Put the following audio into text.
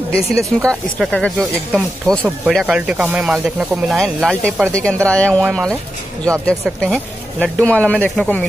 देसी लहसुन का इस प्रकार का जो एकदम ठोस और बढ़िया क्वालिटी का हमें माल देखने को मिला है। लाल टेप पर्दे के अंदर आया हुआ है माल है, जो आप देख सकते हैं। लड्डू माल हमें देखने को मिला।